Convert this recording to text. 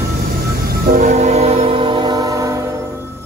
(no speech)